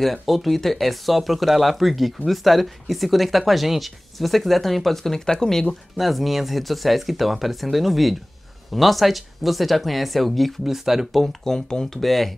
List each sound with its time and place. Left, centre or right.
0.0 s speech: centre
5.9 s speech: centre
10.6 s speech: centre
11.4 s speech: centre
11.8 s speech: centre